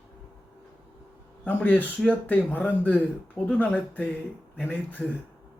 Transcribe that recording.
நம்முடைய சுயத்தை மறந்து பொதுநலத்தை நினைத்து.